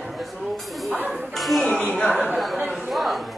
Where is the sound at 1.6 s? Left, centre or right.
Left.